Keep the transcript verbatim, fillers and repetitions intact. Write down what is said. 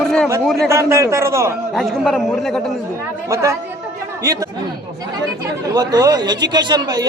ಮೂರನೇ ಅಂತ ಹೇಳ್ತಾ ಇರೋದು. ರಾಜ್ಕುಮಾರ ಮೂರನೇ ಘಟನೆ ಇದು. ಮತ್ತೆ ಈ ತ- ಇವತ್ತು ಎಜುಕೇಶನ್.